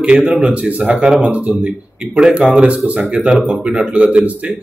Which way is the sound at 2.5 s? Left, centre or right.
Right.